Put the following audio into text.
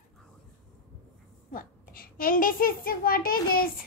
And this is what it is.